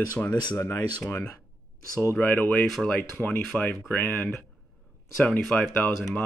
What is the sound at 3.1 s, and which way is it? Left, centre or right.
Speech, left.